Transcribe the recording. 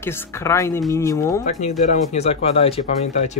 Takie skrajne minimum. Tak nigdy ramów nie zakładajcie, pamiętajcie.